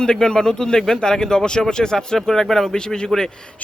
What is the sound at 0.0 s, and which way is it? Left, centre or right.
A man's voice, centre.